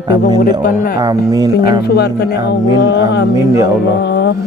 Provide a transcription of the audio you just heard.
Amin ya Allah. Amin, amin, amin, amin ya Allah.